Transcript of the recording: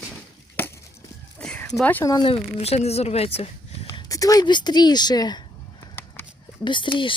Бач, вона вже не зорветься. Ти давай бистріше. Бистріше.